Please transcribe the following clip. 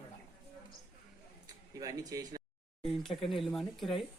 ఇవన్నీ చేసిన ఇంట్లోకైనా వెళ్ళమని కిరాయి.